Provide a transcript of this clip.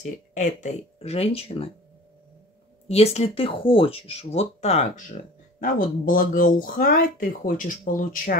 Этой женщины, если ты хочешь вот так же, да, вот благоухать, ты хочешь получать.